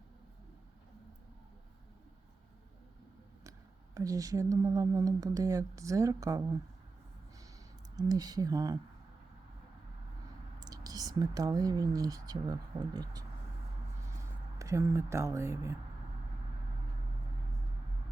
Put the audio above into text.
Бачиш, я думала, воно буде як дзеркало. А ніфіга. Якісь металеві нігті виходять. Прям металеві.